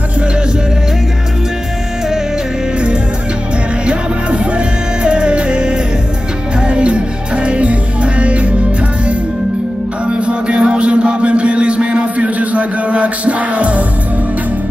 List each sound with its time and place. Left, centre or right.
3.8 s music: right
10.0 s music: right